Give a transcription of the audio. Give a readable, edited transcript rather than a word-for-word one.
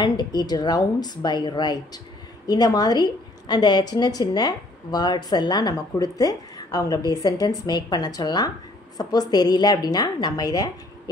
And it rounds by right. இந்த மாதிரி அந்த சின்ன சின்ன வேர்ட்ஸ் எல்லாம் நம்ம கொடுத்து அவங்க அப்படியே சென்டென்ஸ் மேக் பண்ண சொல்லலாம். சப்போஸ் தெரியல அப்படின்னா நம்ம இதை.